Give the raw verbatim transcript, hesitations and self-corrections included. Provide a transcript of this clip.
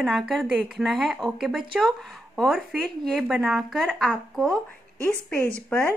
बनाकर देखना है। ओके बच्चों, और फिर ये बनाकर आपको इस पेज पर।